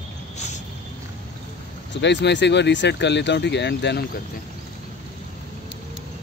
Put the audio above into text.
तो गाइस मैं इसे एक बार रीसेट कर लेता हूँ, ठीक है, एंड then हम करते हैं।